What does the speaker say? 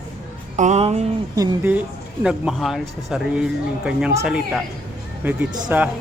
Ang hindi nagmahal sa sariling kanyang salita, higit sa